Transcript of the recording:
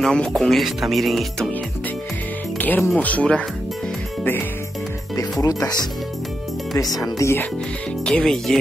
Vamos con esta, miren esto, mi gente. Qué hermosura de frutas, de sandía. Qué belleza.